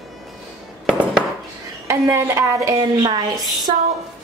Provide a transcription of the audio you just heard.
And then add in my salt.